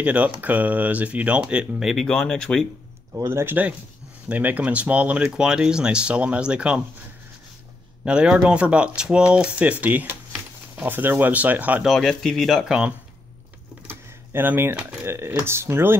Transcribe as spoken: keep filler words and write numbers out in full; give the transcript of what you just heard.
It up, because if you don't, it may be gone next week or the next day. They make them in small limited quantities and they sell them as they come. Now they are going for about twelve fifty off of their website, hot dog F P V dot com. And I mean, it's really